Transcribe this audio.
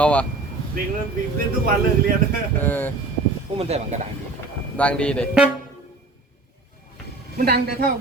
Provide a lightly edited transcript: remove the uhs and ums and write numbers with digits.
เขาอะ เด็กเริ่มบีบเล่นทุกวันเลิกเรียน เออ พวกมันแต่มันก็ดังดี ดังดีเลย มันดังแต่เท่า